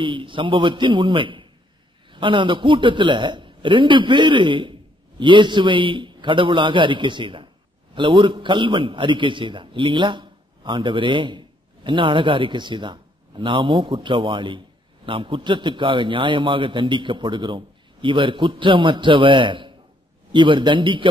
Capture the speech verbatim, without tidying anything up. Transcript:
சம்பவத்தின் உண்மை. ஆனா அந்த கூட்டத்துல ரெண்டு பேரு இயேசுவை கடவுளாக அறிக்கை செய்தான். அல்ல, ஒரு கல்வன் அறிக்கை செய்தான் இல்லைங்களா? ஆண்டவரே, என்ன அழகா அறிக்கை செய்தான். நாமோ குற்றவாளி, நாம் குற்றத்துக்காக நியாயமாக தண்டிக்கப்படுகிறோம். இவர் குற்றமற்றவர், இவர் தண்டிக்க